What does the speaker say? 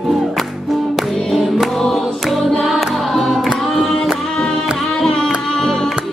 Emotional.